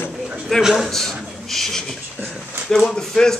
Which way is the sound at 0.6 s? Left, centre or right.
Centre.